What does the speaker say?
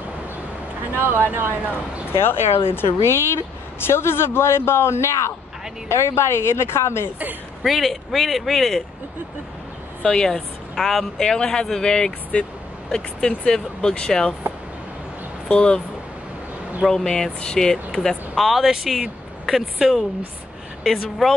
I know, I know, I know. Tell Erilyn to read Children of Blood and Bone now. I need everybody in the comments. Read it, read it, read it. So yes, Erilyn has a very extensive bookshelf full of romance shit, because that's all that she consumes is romance.